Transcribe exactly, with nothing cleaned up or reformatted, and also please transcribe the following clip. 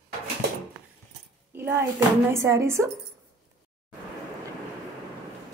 ఇలా అయితే ఉన్నాయి శారీస్.